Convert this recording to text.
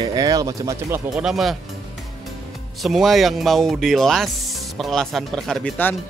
macam-macam lah pokoknya mah. Semua yang mau dilas, perlasan perkarbitan.